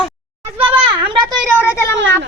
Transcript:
বাবা, আমরা তো এটা ওরা দিলাম না।